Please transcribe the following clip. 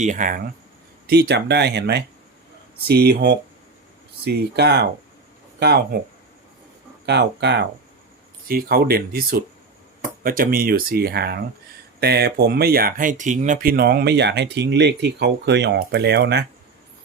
หาง ที่จับได้เห็นไหม46 49 96 99ที่เขาเด่นที่สุด ก็จะมีอยู่สี่หาง แต่ผมไม่อยากให้ทิ้งนะพี่น้องไม่อยากให้ทิ้งเลขที่เขาเคยออกไปแล้วนะ